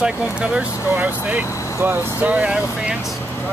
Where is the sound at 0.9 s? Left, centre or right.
Right.